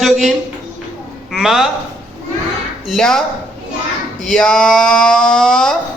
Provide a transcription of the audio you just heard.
മ ല യാ.